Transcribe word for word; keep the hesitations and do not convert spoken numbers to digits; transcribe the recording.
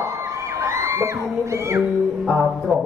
เมื่อกี้นี้มันมีอ่าจะบอก